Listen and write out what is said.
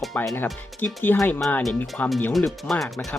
เข้าไปนะครับ grip ที่ให้มาเนี่ยมีความเหนียวหนึบมากนะครับ